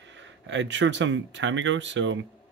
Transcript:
I showed some time ago, so